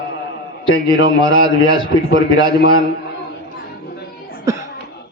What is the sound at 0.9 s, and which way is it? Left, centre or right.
A man's voice, centre.